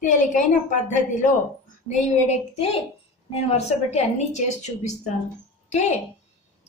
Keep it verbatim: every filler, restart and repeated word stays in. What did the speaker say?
తేలికైన పద్ధతిలో. నెయ్యి వేడెక్కితే నేను వరుస పెట్టి అన్నీ చేసి చూపిస్తాను. ఓకే.